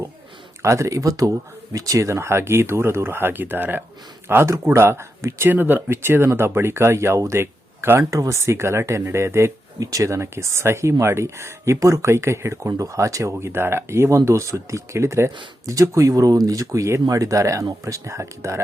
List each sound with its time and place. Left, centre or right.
0.6 s speech: right
4.3 s speech: right
9.8 s speech: right
13.3 s speech: right